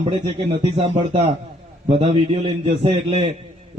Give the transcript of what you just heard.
સાંભળે છે કે નથી સાંભળતા, બધા વિડીયો લઈને જશે એટલે.